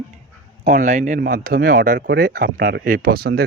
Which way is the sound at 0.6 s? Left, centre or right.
Right.